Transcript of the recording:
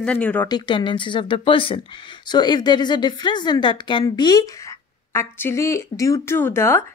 The neurotic tendencies of the person. So if there is a difference, then that can be actually due to the